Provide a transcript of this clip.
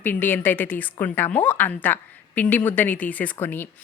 పిండి ఎంతైతే తీసుకుంటామో అంత పిండి ముద్దని తీసేసుకొని.